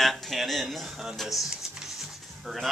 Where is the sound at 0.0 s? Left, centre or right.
Centre.